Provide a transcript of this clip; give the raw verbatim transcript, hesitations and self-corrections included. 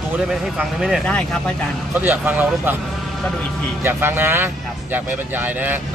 ดูได้ไหมให้ฟังได้ไหมเนี่ย ได้ครับพระอาจารย์ เขาจะอยากฟังเราหรือเปล่า ก็ดูอีกที อยากฟังนะ ครับ อยากไปบรรยายนะ